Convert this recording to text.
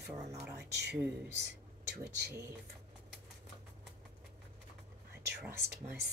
Or not I choose to achieve. I trust myself.